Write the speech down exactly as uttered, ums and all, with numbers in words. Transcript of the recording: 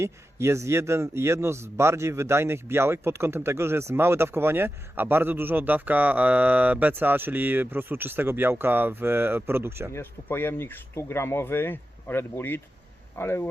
Jest jeden, jedno z bardziej wydajnych białek pod kątem tego, że jest małe dawkowanie, a bardzo dużo dawka e, B C A, czyli po prostu czystego białka w produkcie. Jest tu pojemnik stugramowy Red Bullet, ale